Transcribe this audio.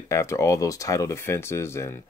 After all those title defenses and